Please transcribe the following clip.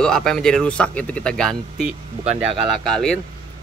Lalu apa yang menjadi rusak itu kita ganti, bukan diakal-akalin.